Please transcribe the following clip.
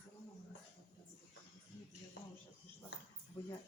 Все одно вона сюди треба. Розумієте, я знову зараз пішла, бо я.